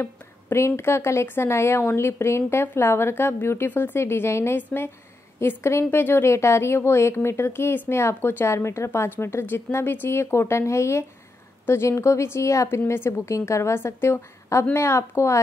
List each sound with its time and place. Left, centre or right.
0.0 s speech: left